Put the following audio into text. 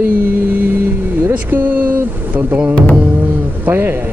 よろしく。トントン。バイ。